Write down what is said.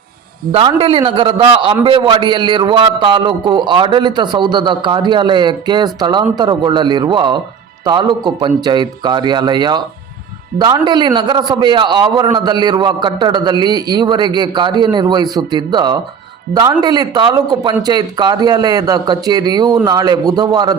ದಾಂಡೇಲಿ ನಗರದ ಅಂಬೇವಾಡಿಯಲ್ಲಿರುವ ತಾಲೂಕು ಆಡಳಿತ ಸೌಧದ ಕಾರ್ಯಾಲಯಕ್ಕೆ ಸ್ಥಳಾಂತರಗೊಳ್ಳಲಿರುವ ತಾಲೂಕು ಪಂಚಾಯತ್ ಕಾರ್ಯಾಲಯ. ದಾಂಡೇಲಿ ನಗರಸಭೆಯ ಆವರಣದಲ್ಲಿರುವ ಕಟ್ಟಡದಲ್ಲಿ ಈವರೆಗೆ ಕಾರ್ಯನಿರ್ವಹಿಸುತ್ತಿದ್ದ ದಾಂಡೇಲಿ ತಾಲೂಕು ಪಂಚಾಯತ್ ಕಾರ್ಯಾಲಯದ ಕಚೇರಿಯು ನಾಳೆ ಬುಧವಾರ.